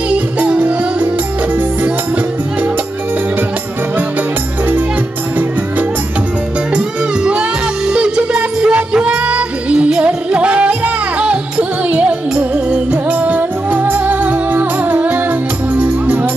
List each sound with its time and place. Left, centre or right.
0.6 s music: right
7.2 s music: right